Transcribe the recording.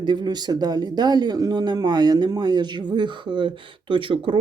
Дивлюся далі, далі, ну немає живих точок.